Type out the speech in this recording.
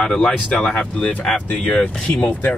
The lifestyle I have to live after your chemotherapy.